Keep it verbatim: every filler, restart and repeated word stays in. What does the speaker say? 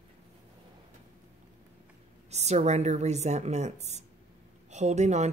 Surrender resentments. Holding on.